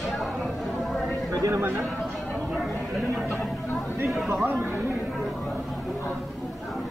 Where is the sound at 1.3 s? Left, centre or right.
Right.